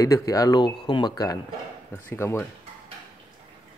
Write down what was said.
Được thì alo, không mặc cản. Xin cảm ơn.